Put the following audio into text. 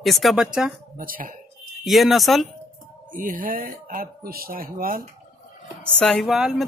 इसका बच्चा? बच्चा। ये नस्ल? ये है आपको साहिवाल। साहिवाल में।